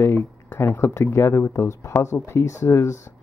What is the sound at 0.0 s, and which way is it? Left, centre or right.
Speech, left.